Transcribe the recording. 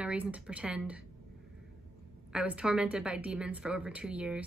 No reason to pretend. I was tormented by demons for over 2 years.